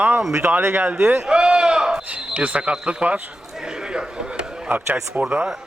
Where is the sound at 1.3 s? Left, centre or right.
Right.